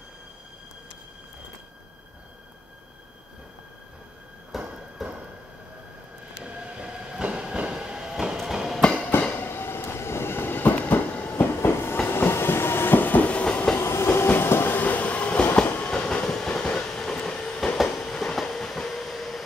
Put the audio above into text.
(no speech)